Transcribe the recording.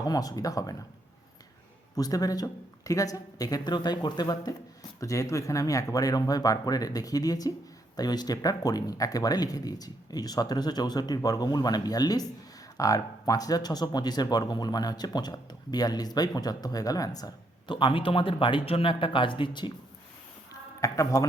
অসুবিধা হবে না। বুঝতে পেরেছো? ঠিক আছে, এক্ষেত্রেও তাই করতে পারতে। তো যেহেতু এখানে আমি একবারে এরমভাবে বার করে দেখিয়ে দিয়েছি, তাই ওই স্টেপটা আর করিনি, একেবারে লিখে দিয়েছি। এই যে 1764-র বর্গমূল মানে 42, আর 5625-এর বর্গমূল মানে হচ্ছে 75, 42/75 হয়ে গেল অ্যান্সার। তো আমি তোমাদের বাড়ির জন্য একটা কাজ দিচ্ছি, একটা ভগ্নাংশ।